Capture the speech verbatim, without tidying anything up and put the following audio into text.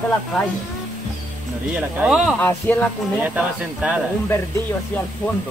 De la calle. En la orilla de la calle. Oh. Así en la cuneta. Ella estaba sentada. Con un verdillo así al fondo.